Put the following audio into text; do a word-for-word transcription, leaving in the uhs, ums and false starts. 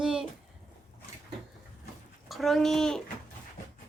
거랑이.